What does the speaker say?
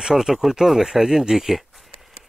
Сорта культурных, один дикий.